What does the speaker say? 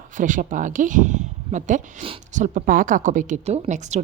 Fresh up ಆಗಿ ಮತ್ತು ಸ್ವಲ್ಪ ಪ್ಯಾಕ್ ಹಾಕ್ಕೋಬೇಕಿತ್ತು ನೆಕ್ಸ್ಟ್.